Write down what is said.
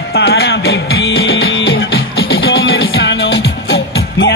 Para vivir, comer sano.